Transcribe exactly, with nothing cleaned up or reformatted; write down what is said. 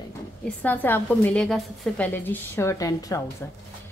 इस तरह से आपको मिलेगा सबसे पहले जी shirt and trouser.